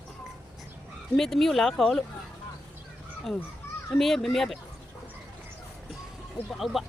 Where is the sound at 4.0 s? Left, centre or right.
Centre.